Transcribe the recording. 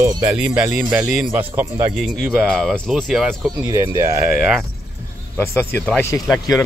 So, Berlin, Berlin, Berlin, was kommt denn da gegenüber? Was ist los hier? Was gucken die denn da? Ja? Was ist das hier? Dreischichtlackierung.